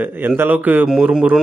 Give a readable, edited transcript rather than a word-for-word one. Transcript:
எந்த அளவுக்கு முறுமுறுன்னு.